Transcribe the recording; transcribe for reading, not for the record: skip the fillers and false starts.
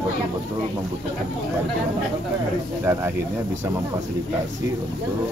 Betul-betul membutuhkan bantuan dan akhirnya bisa memfasilitasi untuk.